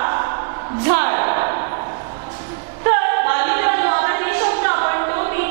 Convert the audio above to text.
झाड. तर बालमित्रांनो, आता हे शब्द आपण 2, 3.